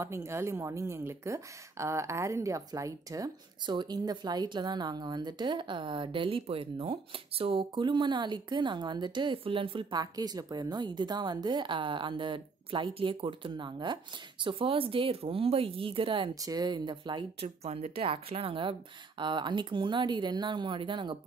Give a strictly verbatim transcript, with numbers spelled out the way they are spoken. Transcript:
Morning early morning எங்களுக்கு ஏர் India flight. So இந்த ஃப்ளைட்டில் தான் நாங்கள் வந்துட்டு டெல்லி போயிருந்தோம். ஸோ குலுமணாலிக்கு நாங்கள் வந்துட்டு full and full பேக்கேஜில் போயிருந்தோம். இதுதான் வந்து அந்த ஃப்ளைட்லேயே கொடுத்துருந்தாங்க. So first day ரொம்ப ஈகராக இருந்துச்சு இந்த ஃப்ளைட் ட்ரிப் வந்துட்டு. ஆக்சுவலாக நாங்கள் அன்றைக்கி முன்னாடி ரெண்டு நாள் முன்னாடி தான் நாங்கள்.